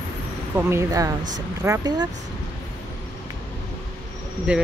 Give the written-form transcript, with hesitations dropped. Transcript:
Comidas rápidas. De